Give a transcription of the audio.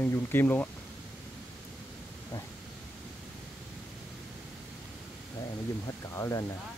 Giun kim luôn á. Đấy, em mới zoom hết cỡ lên nè.